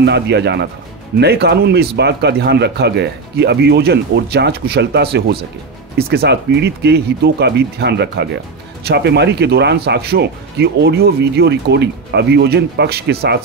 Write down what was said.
ना दिया जाना था। नए कानून में इस बात का ध्यान रखा गया है कि अभियोजन और जांच कुशलता से हो सके। इसके साथ पीड़ित के हितों का भी ध्यान रखा गया। छापेमारी के दौरान साक्ष्यों की audio video recording अभियोजन पक्ष के साथ।